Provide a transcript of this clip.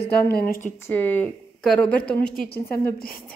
Doamne, nu știu ce, că Roberto nu știe ce înseamnă prietenie.